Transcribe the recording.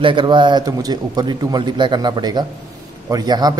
करवाया है तो मुझे ऊपर भी 2 मल्टीप्लाई करना पड़ेगा और यहाँ पे।